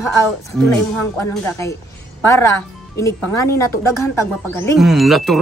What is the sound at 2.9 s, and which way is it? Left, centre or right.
Speech, centre.